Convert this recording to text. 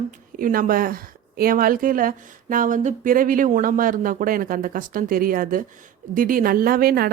நம்ம என் வாழ்க்கையில் நான் வந்து பிறவிலே ஊனமாக இருந்தால் கூட எனக்கு அந்த கஷ்டம் தெரியாது. திடீர் நல்லாவே.